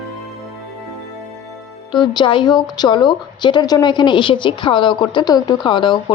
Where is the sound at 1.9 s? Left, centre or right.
Centre.